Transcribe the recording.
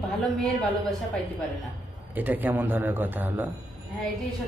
ভালো মেয়ের ভালোবাসা পাইতে পারে না। এটা কেমন ধরনের কথা হলো? হ্যাঁ, এটাই।